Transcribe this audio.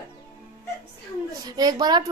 एक बार आप।